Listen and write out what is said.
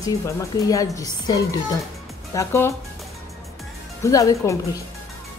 Vraiment qu'il y a du sel dedans. D'accord? Vous avez compris.